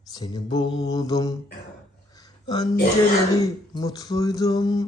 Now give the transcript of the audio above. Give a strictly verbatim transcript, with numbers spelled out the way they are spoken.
Seni buldum. Önceleri mutluydum.